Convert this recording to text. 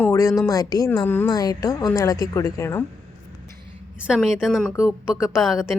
മൂടി ഒന്ന് മാറ്റി നന്നായിട്ട് ഒന്ന് ഇളക്കി കൊടുക്കണം. ഈ സമയത്ത് നമുക്ക് ഉപ്പൊക്കെ പാകത്തിന്.